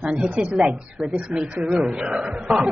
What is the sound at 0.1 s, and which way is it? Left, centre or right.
Speech, centre.